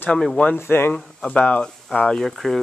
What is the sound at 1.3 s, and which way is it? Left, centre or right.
Speech, left.